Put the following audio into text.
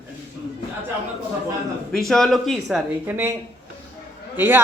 আচ্ছা, আপনার কথা বলেন। বিষয় হলো কি স্যার, এখানে এই।